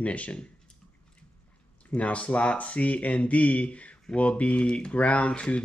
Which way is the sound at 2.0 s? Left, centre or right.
Left.